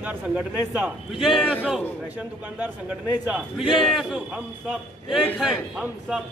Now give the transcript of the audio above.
संघटनेचा विजय असो. रेशन दुकानदार संघटनेचा विजय असो. हम सब एक है. हम सब.